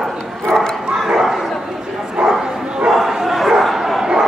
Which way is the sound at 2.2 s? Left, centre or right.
Centre.